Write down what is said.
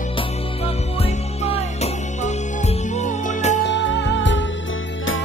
Ako'y may pagkukulang.